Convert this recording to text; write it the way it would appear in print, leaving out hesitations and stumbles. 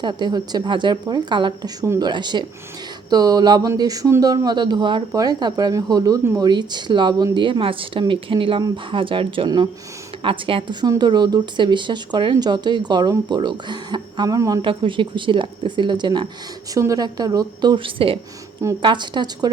তাতে হচ্ছে ভাজার পরে কালারটা সুন্দর আসে। তো লবণ দিয়ে সুন্দর মতো ধোয়ার পরে তারপর আমি হলুদ, মরিচ, লবণ দিয়ে মাছটা মেখে নিলাম ভাজার জন্য। আজকে এত সুন্দর রোদ উঠছে, বিশ্বাস করেন যতই গরম পড়ুক আমার মনটা খুশি খুশি লাগতেছিল যে না, সুন্দর একটা রোদ তো উঠছে, কাজ টাজ করে।